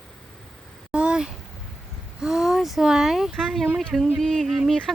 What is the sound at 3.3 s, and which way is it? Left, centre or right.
Speech, centre.